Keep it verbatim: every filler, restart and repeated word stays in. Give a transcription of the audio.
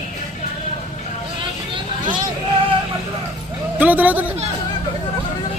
তুলো তুলো তুলো।